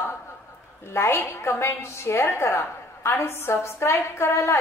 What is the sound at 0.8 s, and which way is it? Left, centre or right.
Speech, left.